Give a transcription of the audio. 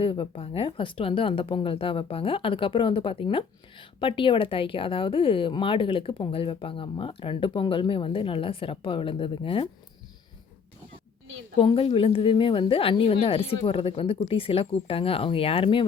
வைப்பாங்க. ஃபஸ்ட்டு வந்து அந்த பொங்கல் தான் வைப்பாங்க. அதுக்கப்புறம் வந்து பார்த்திங்கன்னா பட்டியவடை தாய்க்கு, அதாவது மாடுகளுக்கு பொங்கல் வைப்பாங்க அம்மா. ரெண்டு பொங்கலுமே வந்து நல்லா சிறப்பாக விழுந்ததுங்க. பொங்கல் விழுந்ததுமே வந்து அண்ணி வந்து அரிசி போடுறதுக்கு வந்து குட்டீஸ் எல்லாம் கூப்பிட்டாங்க. அவங்க யாருமே